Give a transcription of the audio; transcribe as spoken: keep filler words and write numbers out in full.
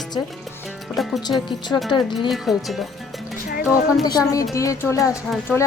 ওটা কিছু কিছু একটা লিক হয়েছিল। তো ওখান থেকে আমি দিয়ে চলে আসা চলে।